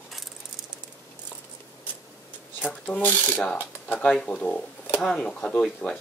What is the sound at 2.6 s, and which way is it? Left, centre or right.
Speech, left.